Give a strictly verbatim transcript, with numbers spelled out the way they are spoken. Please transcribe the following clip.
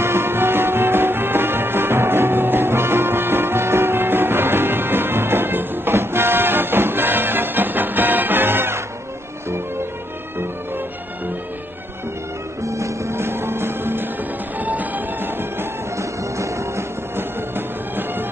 (no speech)